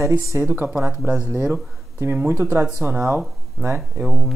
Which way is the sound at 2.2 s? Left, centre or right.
Right.